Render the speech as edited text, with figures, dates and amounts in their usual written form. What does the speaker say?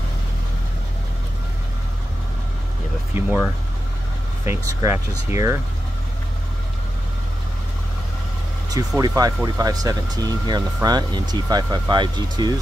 You have a few more faint scratches here. 245 45 17 here on the front, NT555 G2s.